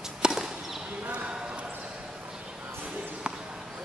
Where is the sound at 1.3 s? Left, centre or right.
Right.